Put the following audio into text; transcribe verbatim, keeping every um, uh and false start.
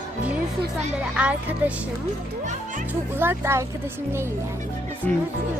Birinci sınıftan beri arkadaşım. Çok uzak da arkadaşım değil yani. Gitmesini biliyorum.